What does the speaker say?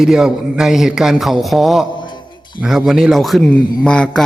ทีเดียวในเหตุการณ์เขาค้อ นะครับ วันนี้เราขึ้นมาไกล